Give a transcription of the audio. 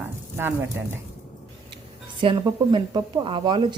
నానబెట్టండి. శనగపప్పు, మినపప్పు, ఆవాలు,